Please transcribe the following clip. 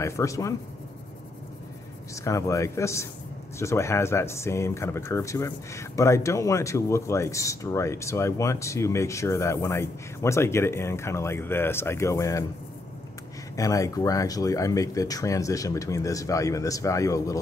My first one, just kind of like this, just so it has that same kind of a curve to it. But I don't want it to look like stripes, so I want to make sure that once I get it in kind of like this, I go in and I gradually make the transition between this value and this value a little.